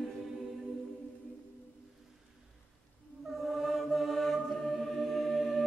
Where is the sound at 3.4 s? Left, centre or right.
Centre.